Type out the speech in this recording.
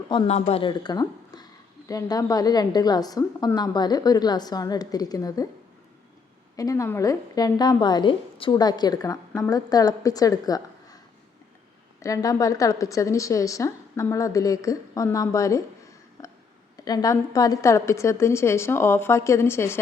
ഒന്നാം പാലെടുക്കണം. രണ്ടാം പാൽ 2 ഗ്ലാസും ഒന്നാം പാൽ 1 ഗ്ലാസുമാണ് എടുത്തിരിക്കുന്നത്. ഇനി നമ്മൾ രണ്ടാം പാൽ ചൂടാക്കിയെടുക്കണം. നമ്മൾ തിളപ്പിച്ചെടുക്കുക. രണ്ടാം പാൽ തിളപ്പിച്ചതിന് ശേഷം നമ്മളതിലേക്ക് ഒന്നാം പാൽ, രണ്ടാം പാൽ തിളപ്പിച്ചതിന് ശേഷം ഓഫാക്കിയതിന് ശേഷം.